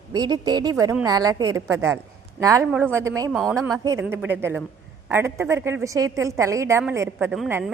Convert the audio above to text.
வீடு தேடி வரும் நாளாக இருப்பதால் நாள் முழுவதுமே மௌனமாக இருந்து விடுதலும் அடுத்தவர்கள் விஷயத்தில் தலையிடாமல் இருப்பதும் நன்மை.